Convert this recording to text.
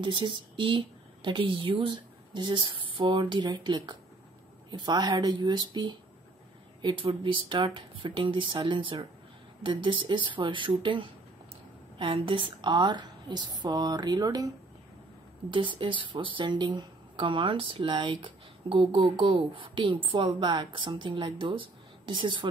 This is E, that is use. This is for the right click. If I had a USP, it would be start fitting the silencer. Then this is for shooting, and this R is for reloading. This is for sending commands like go, go, go, team fall back, something like those. This is for